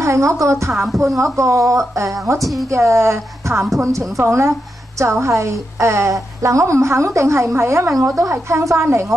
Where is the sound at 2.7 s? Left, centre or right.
Right.